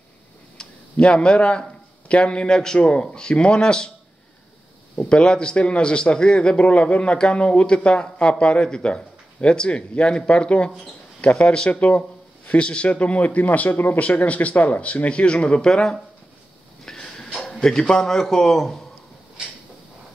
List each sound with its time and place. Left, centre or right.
0.6 s a man's voice: left
5.1 s speech: centre
11.4 s a man's voice: centre
11.7 s speech: left
16.8 s a sound: centre
17.5 s a man's voice: centre